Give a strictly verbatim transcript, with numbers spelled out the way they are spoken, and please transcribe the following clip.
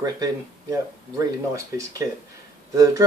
Gripping, yeah, really nice piece of kit. The drill